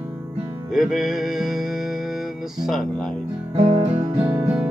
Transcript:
Live in the sunlight.